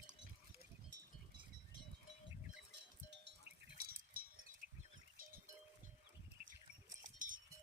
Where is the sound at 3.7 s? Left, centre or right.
Right.